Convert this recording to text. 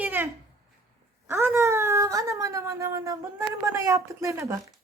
Yine. Anam, anam, anam, anam, anam. Bunların bana yaptıklarına bak.